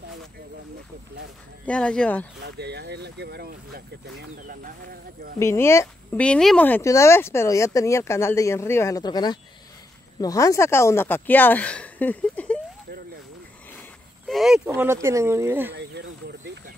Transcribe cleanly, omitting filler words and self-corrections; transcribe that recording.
Ya la llevan. Las de allá las llevaron, las que tenían de la nájara las llevaron. Vinimos, gente, una vez, pero ya tenía el canal de ahí en Rivas, el otro canal. Nos han sacado una caqueada. Ey, como no tienen una idea. La hicieron gordita.